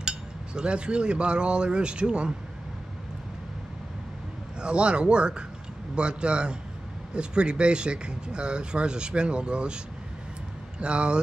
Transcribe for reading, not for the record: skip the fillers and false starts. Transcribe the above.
So that's really about all there is to them. A lot of work, but it's pretty basic as far as the spindle goes. Now,